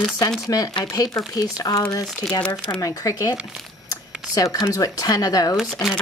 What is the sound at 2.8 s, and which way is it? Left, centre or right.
Speech, left.